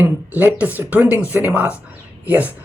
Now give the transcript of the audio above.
Latest trending cinemas. Yes.